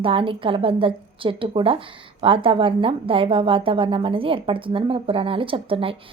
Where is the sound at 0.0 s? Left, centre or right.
Right.